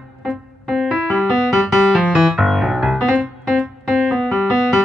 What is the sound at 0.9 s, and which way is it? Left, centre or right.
Music, centre.